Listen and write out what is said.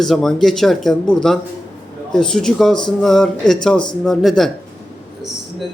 Zaman geçerken buradan sucuk alsınlar, et alsınlar. Neden? Sizin.